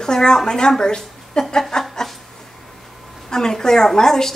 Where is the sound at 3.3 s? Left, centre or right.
Centre.